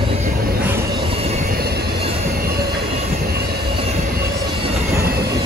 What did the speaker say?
(no speech)